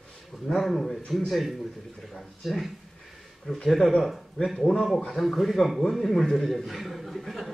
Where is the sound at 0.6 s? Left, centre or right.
Centre.